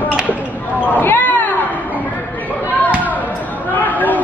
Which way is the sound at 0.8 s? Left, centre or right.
Left.